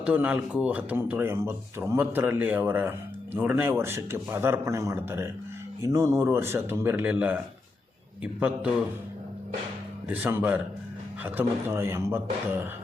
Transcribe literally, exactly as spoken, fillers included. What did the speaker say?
ನಾಲ್ಕು ಹತ್ತೊಂಬತ್ತು ನೂರ ಎಂಬತ್ತೊಂಬತ್ತರಲ್ಲಿ ಅವರ ನೂರನೇ ವರ್ಷಕ್ಕೆ ಪಾದಾರ್ಪಣೆ ಮಾಡ್ತಾರೆ. ಇನ್ನೂ ನೂರು ವರ್ಷ ತುಂಬಿರಲಿಲ್ಲ. ಇಪ್ಪತ್ತು ಡಿಸೆಂಬರ್ ಹತ್ತೊಂಬತ್ತು ನೂರ ಎಂಬತ್ತ.